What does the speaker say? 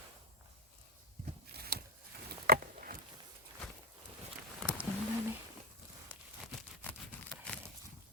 ได้ไหม